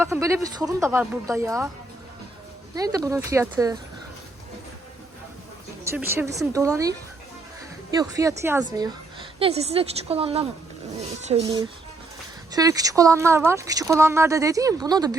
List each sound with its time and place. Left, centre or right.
0.0 s speech: centre
2.7 s speech: centre
5.8 s speech: centre